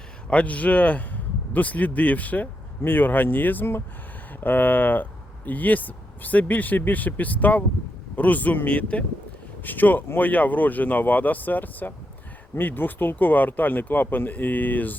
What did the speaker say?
Адже, дослідивши мій організм, є все більше і більше підстав розуміти, що моя вроджена вада серця, мій двостулковий аортальний клапан із